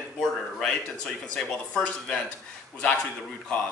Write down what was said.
Order, right? And so you can say, well, the first event was actually the root cause.